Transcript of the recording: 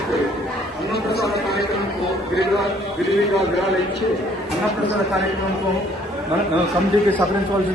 అన్నప్రసాద కార్యక్రమంకు విరివిగా విరాళం ఇచ్చి అన్నప్రసాద కార్యక్రమంకు మన కమిటీకి సహకరించవలసి.